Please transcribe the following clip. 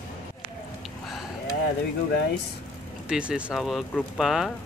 Yeah, there we go, guys. This is our grouper.